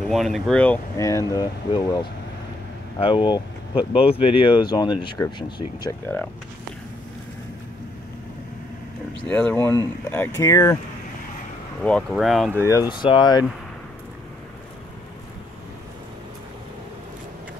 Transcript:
The one in the grill and the wheel wells. I will put both videos on the description so you can check that out. There's the other one back here. Walk around to the other side.